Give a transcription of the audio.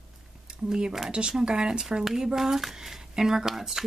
Libra, additional guidance for Libra in regards to